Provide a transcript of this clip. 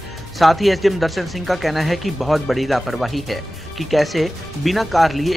साथ ही एसडीएम दर्शन सिंह का कहना है कि बहुत बड़ी लापरवाही है कि कैसे बिना कार लिए।